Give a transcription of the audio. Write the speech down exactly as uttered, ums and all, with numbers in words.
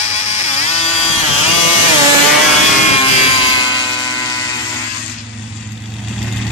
(no speech)